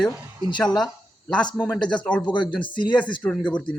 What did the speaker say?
ইনশাল্লাহ লাস্ট মোমেন্টে জাস্ট অল্প কয়েকজন সিরিয়াস স্টুডেন্টকে ভর্তি।